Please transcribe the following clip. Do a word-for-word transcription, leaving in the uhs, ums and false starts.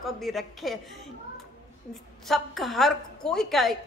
को भी रखे, सबका हर कोई का।